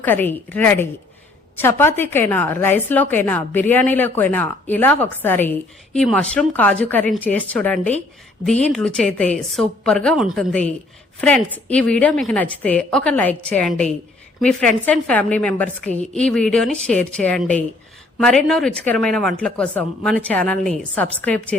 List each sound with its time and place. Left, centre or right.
0.0 s a woman's voice: centre
11.5 s a woman's voice: centre